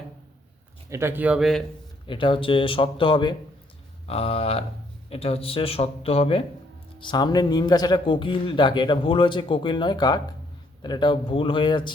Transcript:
এটা কি হবে? এটা হচ্ছে সত্য হবে, আর এটা হচ্ছে সত্য হবে। সামনে নিম গাছে একটা কোকিল ডাকে, এটা ভুল হয়েছে, কোকিল নয় কাক, তাহলে এটাও ভুল হয়ে যাচ্ছে।